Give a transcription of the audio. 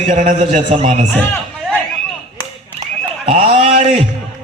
करण्याचा ज्याचा मानस आहे. आणि.